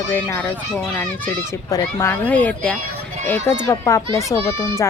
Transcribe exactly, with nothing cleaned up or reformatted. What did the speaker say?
सगळे नाराज होऊन आणि चिडचिड परत मागं येत्या. एकच बाप्पा आपल्या सोबतून जात.